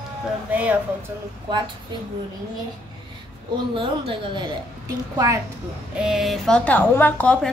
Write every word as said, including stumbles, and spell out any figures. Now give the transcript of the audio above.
Também, ó, faltando quatro figurinhas. Holanda, galera, tem quatro. É, falta uma Copa.